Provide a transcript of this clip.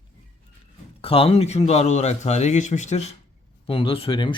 Kanun hükümdarı olarak tarihe geçmiştir. Bunu da söylemiş.